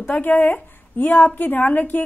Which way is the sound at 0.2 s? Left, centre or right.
Left.